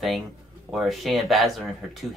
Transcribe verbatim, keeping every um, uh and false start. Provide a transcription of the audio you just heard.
Thing where Shayna Baszler and her two.